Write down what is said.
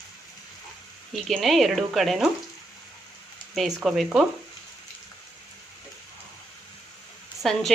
ಹೀಗೇ ಎರಡೂ ಕಡೆನೂ ಬೇಯಿಸ್ಕೋಬೇಕು. ಸಂಜೆ.